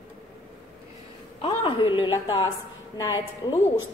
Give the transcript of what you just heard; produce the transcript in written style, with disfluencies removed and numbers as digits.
Alahyllyllä taas näet.